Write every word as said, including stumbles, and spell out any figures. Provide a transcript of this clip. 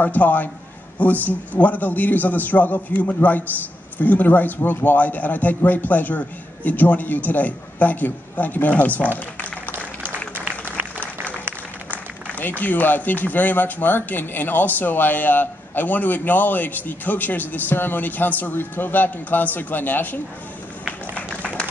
Our time, who is one of the leaders of the struggle for human rights, for human rights worldwide, and I take great pleasure in joining you today. Thank you. Thank you, Mayor Housefather. Thank you. Uh, thank you very much, Mark. And, and also, I, uh, I want to acknowledge the co-chairs of this ceremony, Councillor Ruth Kovac and Councillor Glenn Nashen.